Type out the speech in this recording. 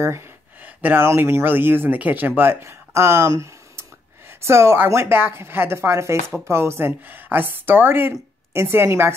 That I don't even really use in the kitchen. But so I went back, had to find a Facebook post, and I started Insanity Max.